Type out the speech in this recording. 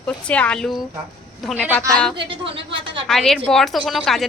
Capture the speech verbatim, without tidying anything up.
হচ্ছে আলু, ধনে পাতা, আর এর বর তো কোনো কাজে।